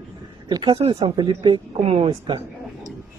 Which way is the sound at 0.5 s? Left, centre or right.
Right.